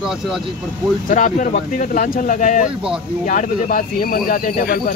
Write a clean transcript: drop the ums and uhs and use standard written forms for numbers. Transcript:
राज जी पर कोई सर आपने व्यक्तिगत लांछन लगाया है कोई बात नहीं, 8 बजे बाद सीएम बन जाते हैं टेबल पर।